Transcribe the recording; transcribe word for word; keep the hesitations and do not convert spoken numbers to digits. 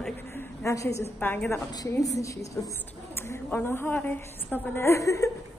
Like, now she's just banging out tunes and she's just on a high, she's loving it.